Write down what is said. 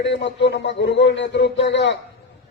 ಮತ್ತು ನಮ್ಮ ಗುರುಗಳ ನೇತೃತ್ವದಾಗ.